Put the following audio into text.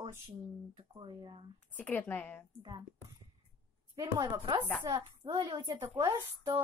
Очень такое... Секретное. Да. Теперь мой вопрос. Да. Было ли у тебя такое, что